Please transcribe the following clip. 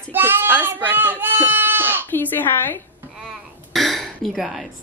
He cooks us breakfast. Can you say hi? Hi. You guys,